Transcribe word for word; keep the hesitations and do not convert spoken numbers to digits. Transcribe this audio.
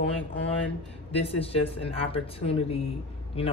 Going on, this is just an opportunity, you know.